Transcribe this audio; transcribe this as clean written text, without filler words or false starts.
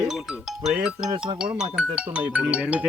ఇప్పుడు ఏ ఎత్తున వేసినా కూడా మాకు అంత ఎత్తున్నాయి ఇప్పుడు.